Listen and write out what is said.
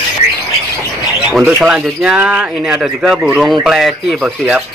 Untuk selanjutnya ini ada juga burung pleci bosku ya.